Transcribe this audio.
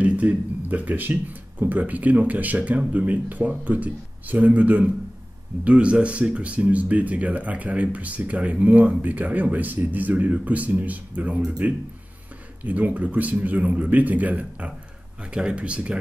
D'Al-Kashi qu'on peut appliquer donc à chacun de mes trois côtés. Cela me donne 2AC cosinus B est égal à A carré plus C carré moins B carré. On va essayer d'isoler le cosinus de l'angle B. Et donc le cosinus de l'angle B est égal à A carré plus C carré.